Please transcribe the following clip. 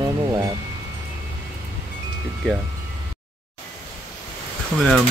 On the lap. Good guy. Coming out.